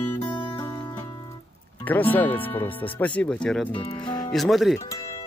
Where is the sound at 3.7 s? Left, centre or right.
Centre.